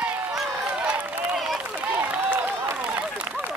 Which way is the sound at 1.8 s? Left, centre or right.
Right.